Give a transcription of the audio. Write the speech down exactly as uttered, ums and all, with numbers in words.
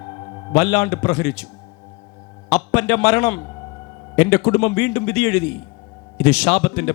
വല്ലാണ്ട് പ്രഹരിച്ചു. അപ്പന്റെ മരണം എന്റെ കുടുംബം വീണ്ടും വിധിയെഴുതി. ഇത് ശാപത്തിന്റെ.